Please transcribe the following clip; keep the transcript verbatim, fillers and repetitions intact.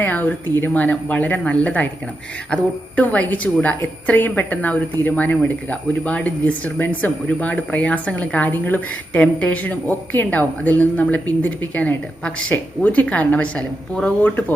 ആ ഒരു തീരുമാനം വളരെ നല്ലതായിരിക്കണം. അത് ഒട്ടും വൈകിച്ചുകൂടാ. എത്രയും പെട്ടെന്ന് ആ ഒരു തീരുമാനം എടുക്കുക. ഒരുപാട് ഡിസ്റ്റർബൻസും ഒരുപാട് പ്രയാസങ്ങളും കാര്യങ്ങളും ടെംപ്റ്റേഷനും ഒക്കെ ഉണ്ടാവും അതിൽ നിന്ന് നമ്മളെ പിന്തിരിപ്പിക്കാനായിട്ട്. പക്ഷേ ഒരു കാരണവശാലും പുറകോട്ട്.